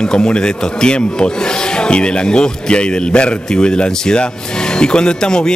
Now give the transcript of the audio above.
Comunes de estos tiempos y de la angustia y del vértigo y de la ansiedad. Y cuando estamos bien